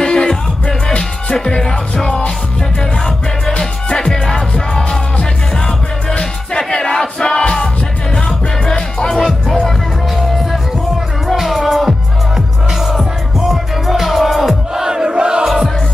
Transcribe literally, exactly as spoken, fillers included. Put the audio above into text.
Check it out, baby. Check it out, y'all. Check it out, baby. Check it out, y'all. Check it out, baby. Check it out, y'all. Check it out, baby. I was born to roll. Say born to roll. Say born to roll. Say.